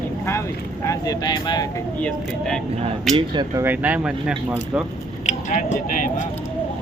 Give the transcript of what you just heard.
ખાવી. સાંજે ટાઈમ આવે કે દિવસ કઈ ટાઈમ. હા, દિવસે તો કઈ ટાઈમ જ નથી મળતો. સાંજે ટાઈમ. હા.